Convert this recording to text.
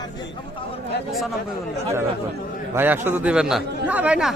95 বললো। ভাই 100 তো দিবেন না? না ভাই না।